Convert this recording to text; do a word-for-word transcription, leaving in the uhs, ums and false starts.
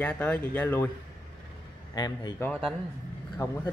Giá tới với giá lui. Em thì có tánh không có thích.